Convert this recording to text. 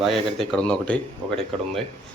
అలాగే ఇక్కడ ఉంది ఒకటి ఇక్కడ ఉంది.